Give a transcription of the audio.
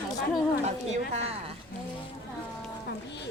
บัตรคิวค่ะ ของพี่